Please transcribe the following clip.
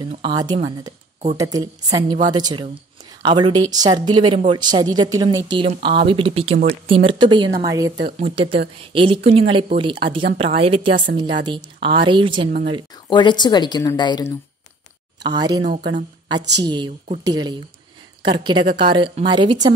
ആദ്യം വന്നത്. കൂട്ടത്തിൽ സന്നിവാത ജ്വരവും. അവളുടെ ഛർദിൽ വരുമ്പോൾ ശരീരത്തിലും നെറ്റിയിലും ആവി പിടിപ്പിക്കുമ്പോൾ തിമിർത്തു പെയ്യുന്ന മഴയത്ത് മുറ്റത്ത് എലിക്കുഞ്ഞുങ്ങളെപ്പോലെ അധികം പ്രായവ്യത്യാസമില്ലാതെ 6-7 ജന്മങ്ങൾ ഉഴച്ചു കളിക്കുന്നുണ്ടായിരുന്നു. ആരെ നോക്കണം? അച്ചിയെയോ കുട്ടികളെയോ? കർക്കിടകക്കാറ് മരവിച്ച.